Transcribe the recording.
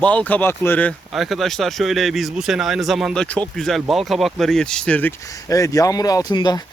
Bal kabakları arkadaşlar, şöyle biz bu sene aynı zamanda çok güzel bal kabakları yetiştirdik. Evet, yağmur altında.